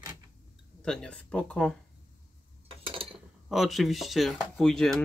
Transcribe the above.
Ten jest spoko. Oczywiście pójdzie.